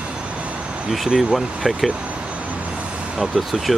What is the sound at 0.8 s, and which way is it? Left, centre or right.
Speech, centre.